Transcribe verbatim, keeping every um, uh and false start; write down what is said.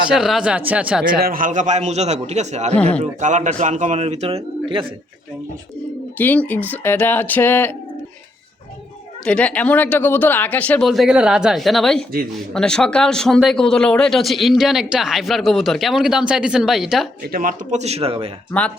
রাজা, আচ্ছা আচ্ছা আচ্ছা। এটার হালকা পায়ে মোজা থাকবো, ঠিক আছে? আর এটা একটু কালারটা একটু আনকমনের ভিতরে, ঠিক আছে? কিং, এটা হচ্ছে, এটা এমন একটা কবুতর আকাশের বলতে গেলে রাজাই, তাই না ভাই? জি জি জি। মানে সকাল সন্ধ্যায় কবুতর ওড়ে। এটা হচ্ছে ইন্ডিয়ান একটা হাইফ্লার কবুতর। কেমন কি দাম চাইতেছেন ভাই এটা? এটা মাত্র পঁচিশশো টাকা ভাইয়া। মাত্র।